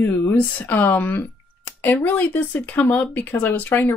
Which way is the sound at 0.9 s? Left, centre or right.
Left.